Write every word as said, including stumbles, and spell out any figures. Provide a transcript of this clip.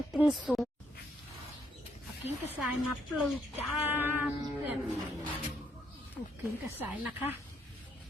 ตึงสูง เอากิ่งกระสายมาปลูกจ้าเพื่อน ปลูกกิ่งกระสายนะคะ